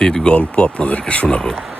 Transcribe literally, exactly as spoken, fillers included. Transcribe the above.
গল্প আপনাদেরকে শোনাবো।